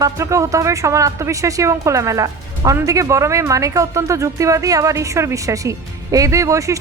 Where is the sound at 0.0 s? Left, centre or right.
Right.